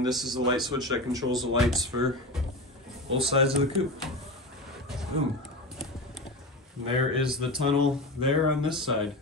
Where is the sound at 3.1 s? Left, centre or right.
Centre.